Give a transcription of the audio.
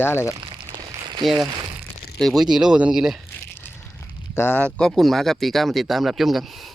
ยาอะไรครับ เนี่ยครับ คือปุ๋ยตีโลทันกินเลย ก็ขอบคุณหมาครับที่เข้ามาติดตามรับชมครับ